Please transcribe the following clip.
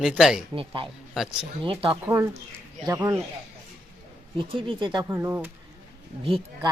নিতাই। নেতাই। আচ্ছা। নিয়ে তখন যখন পৃথিবীতে তখন ও ভিক্ষা।